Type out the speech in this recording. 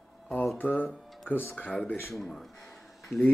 Altı kız kardeşim var. Li.